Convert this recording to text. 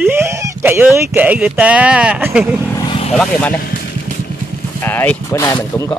Trời ơi, kệ người ta. Rồi bắt giùm anh đi. Bữa nay mình cũng có.